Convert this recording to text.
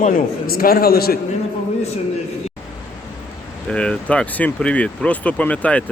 Скарга лежить. Не на повишених. Так, всім привіт. Просто пам'ятайте,